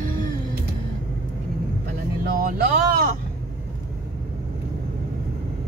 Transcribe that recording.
Rinig pala ni Lolo.